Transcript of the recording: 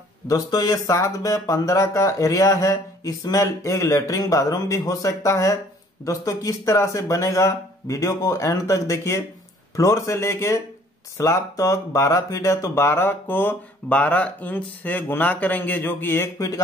दोस्तों ये 7 बाय 15 का एरिया है, इसमें एक लेटरिन बाथरूम भी हो सकता है। दोस्तों किस तरह से बनेगा वीडियो को एंड तक देखिए। फ्लोर से लेके स्लैब तक 12 फीट है, तो 12 को 12 इंच से गुना करेंगे जो कि 1 फीट का।